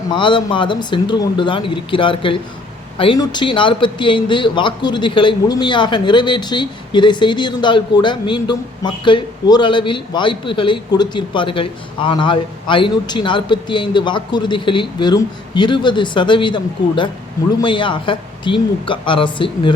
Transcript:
மாதம் மாதம் சென்று கொண்டுதான் இருக்கிறார்கள். 545 வாக்குறுதிகளை முழுமையாக நிறைவேற்றி இதை செய்திருந்தால் கூட மீண்டும் மக்கள் ஓரளவில் வாய்ப்புகளை கொடுத்திருப்பார்கள். ஆனால் 545 வாக்குறுதிகளில் வெறும் 20% கூட முழுமையாக திமுக அரசு.